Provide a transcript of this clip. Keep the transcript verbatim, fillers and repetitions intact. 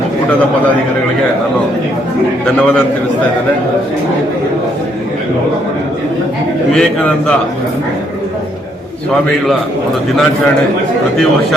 ಒಕ್ಕೂಟದ ಪದಾಧಿಕಾರಿಗಳಿಗೆ ನಾನು ಧನ್ಯವಾದ ತಿಳಿಸ್ತಾ ಇದ್ದೇನೆ. ವಿವೇಕಾನಂದ ಸ್ವಾಮಿಗಳ ಒಂದು ದಿನಾಚರಣೆ ಪ್ರತಿ ವರ್ಷ.